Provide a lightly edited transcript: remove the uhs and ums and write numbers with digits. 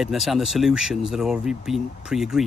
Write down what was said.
And the solutions that have already been pre-agreed.